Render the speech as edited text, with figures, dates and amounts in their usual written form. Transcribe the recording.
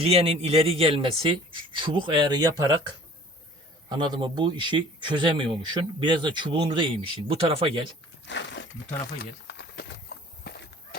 Bilyenin ileri gelmesi çubuk ayarı yaparak, anladın mı, bu işi çözemiyormuşsun. Biraz da çubuğunu da eğmişsin. Bu tarafa gel. Bu tarafa gel.